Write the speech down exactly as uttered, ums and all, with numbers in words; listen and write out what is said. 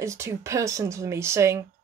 Is two persons with me saying,